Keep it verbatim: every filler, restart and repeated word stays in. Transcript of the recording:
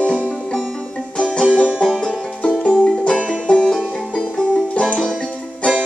(no speech)